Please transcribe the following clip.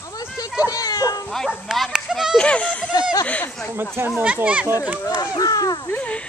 Almost took you down. I did not expect that. From a 10-month-old puppy.